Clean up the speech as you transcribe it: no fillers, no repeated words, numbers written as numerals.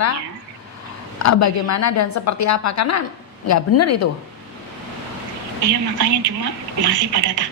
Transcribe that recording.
Bagaimana dan seperti apa, karena nggak benar itu. Iya, makanya cuma masih pada.